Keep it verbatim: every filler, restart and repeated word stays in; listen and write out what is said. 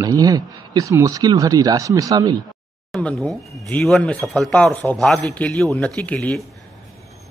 नहीं है इस मुश्किल भरी राशि में शामिल। बंधुओं, जीवन में सफलता और सौभाग्य के लिए, उन्नति के लिए।